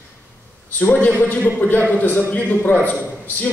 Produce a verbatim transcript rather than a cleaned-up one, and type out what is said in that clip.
Сьогодні я хотів би подякувати за плідну працю всім.